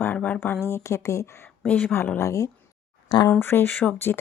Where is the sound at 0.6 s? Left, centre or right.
Left.